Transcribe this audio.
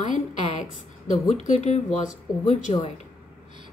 Iron axe, the woodcutter was overjoyed.